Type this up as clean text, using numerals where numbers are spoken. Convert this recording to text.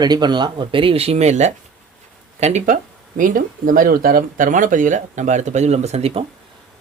Ready பண்ணலாம். ஒரு பெரிய விஷயமே இல்லை. கண்டிப்பாக மீண்டும் இந்த மாதிரி ஒரு தரமான பதிவில் நம்ம அடுத்த பதிவில் நம்ம சந்திப்போம்.